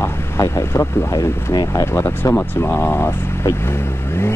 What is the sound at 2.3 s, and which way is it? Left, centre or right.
Speech, left.